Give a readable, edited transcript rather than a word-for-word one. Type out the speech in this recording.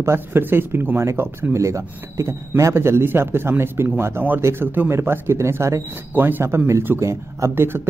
पास फिर से स्पिन घुमाने का ऑप्शन मिलेगा, ठीक है। मैं यहाँ पे जल्दी से आपके सामने स्पिन घुमाता हूँ और देख सकते हो मेरे पास कितने सारे कॉइन्स यहाँ पे मिल चुके हैं। अब देख सकते